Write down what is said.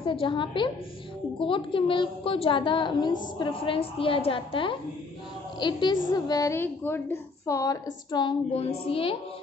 है जहाँ पे गोट के मिल्क को ज़्यादा मीन्स प्रेफरेंस दिया जाता है। It is very good for strong bones. ये।